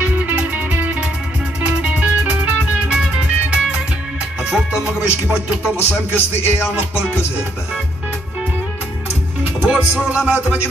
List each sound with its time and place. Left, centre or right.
0.0 s music: right
5.8 s music: left
9.4 s music: centre